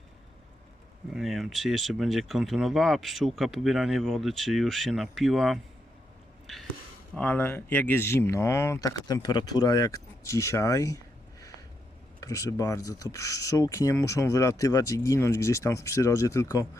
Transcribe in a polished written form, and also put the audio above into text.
No nie wiem, czy jeszcze będzie kontynuowała pszczółka pobieranie wody, czy już się napiła. Ale jak jest zimno, taka temperatura jak dzisiaj, proszę bardzo, to pszczółki nie muszą wylatywać i ginąć gdzieś tam w przyrodzie, tylko